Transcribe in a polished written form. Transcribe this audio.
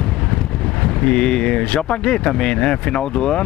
E já paguei também, né? Final do ano.